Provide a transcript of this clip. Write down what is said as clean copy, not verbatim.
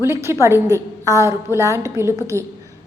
ఉలిక్కిపడింది ఆ అరుపులాంటి పిలుపుకి.